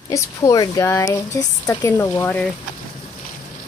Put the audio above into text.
This poor guy, just stuck in the water.